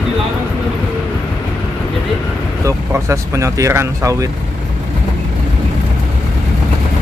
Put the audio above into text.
Untuk proses penyotiran sawit.